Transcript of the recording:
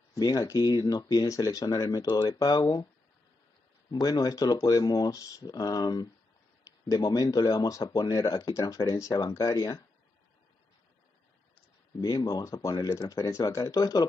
Bien, aquí nos piden seleccionar el método de pago. Bueno, esto lo podemos, de momento le vamos a poner aquí transferencia bancaria. Bien, vamos a ponerle transferencia bancaria. Todo esto lo